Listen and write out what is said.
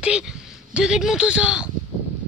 De Edmontosaure.